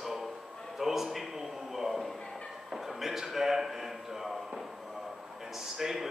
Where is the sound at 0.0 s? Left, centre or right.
Centre.